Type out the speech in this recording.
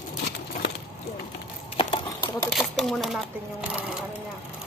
Yan. So, testing muna natin yung ano niya.